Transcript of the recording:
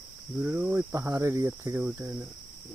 দূরের ওই পাহাড়ের ইয়ের থেকে ওইটা না।